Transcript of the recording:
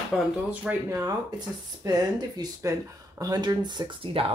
bundles right now. It's a spend if you spend $160.